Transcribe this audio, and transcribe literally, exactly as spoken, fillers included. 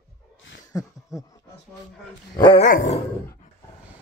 That's why we voted.